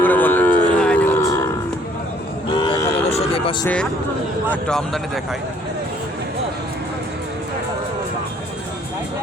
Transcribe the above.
করে বললেন। দেখাবো দর্শক, এপাশে একটা আমদানি দেখায়।